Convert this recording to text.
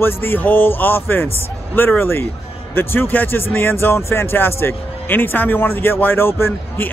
Was the whole offense, literally. The 2 catches in the end zone, fantastic. Anytime he wanted to get wide open, he